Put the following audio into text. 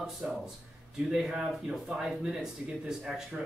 Upsells? Do they have, 5 minutes to get this extra